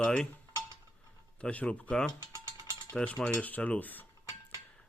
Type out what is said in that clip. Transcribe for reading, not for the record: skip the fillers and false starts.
Tutaj ta śrubka też ma jeszcze luz.